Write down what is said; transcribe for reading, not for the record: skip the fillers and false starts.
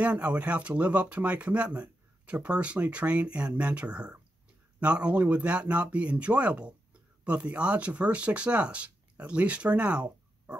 Then I would have to live up to my commitment to personally train and mentor her. Not only would that not be enjoyable, but the odds of her success, at least for now, are